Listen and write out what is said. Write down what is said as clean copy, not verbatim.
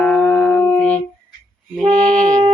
ม สี่ มี